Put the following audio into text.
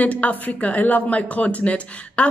Africa. I love my continent.